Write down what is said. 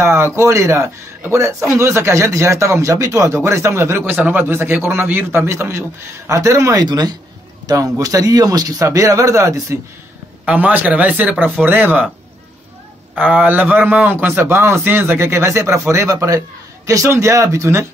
A cólera. Agora, são doenças que a gente já estávamos habituados. Agora estamos a ver com essa nova doença que é coronavírus, também estamos a ter medo, né? Então, gostaríamos de saber a verdade, se a máscara vai ser para forever, a lavar mão com sabão, cinza, que vai ser para forever, para questão de hábito, né?